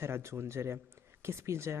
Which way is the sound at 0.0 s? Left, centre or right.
Right.